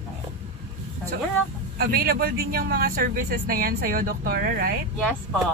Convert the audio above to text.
So, yun lang. Available din yung mga services na yan sa'yo, Doktora, right? Yes po.